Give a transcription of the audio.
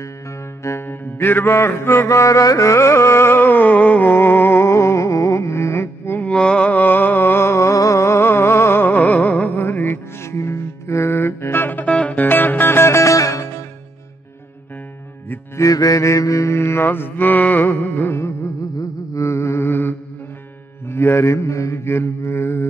Bir baktı karayım kullar içinde. Gitti benim nazlı yerim gelmez.